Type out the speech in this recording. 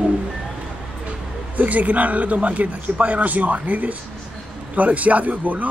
Δεν ξεκινάνε, λέει, το Μακέντα. Και πάει ένας Ιωαννίδης, το Αλεξιάδη ο.